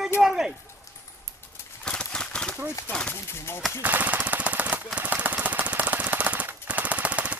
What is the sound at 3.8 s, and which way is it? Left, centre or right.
Machine gun, right.